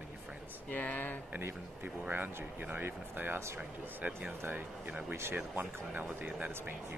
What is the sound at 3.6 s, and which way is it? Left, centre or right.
Speech, right.